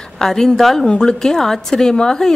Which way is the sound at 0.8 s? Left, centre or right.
Centre.